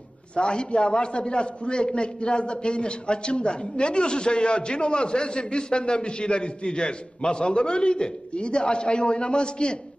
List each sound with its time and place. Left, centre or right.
0.4 s a man's voice: left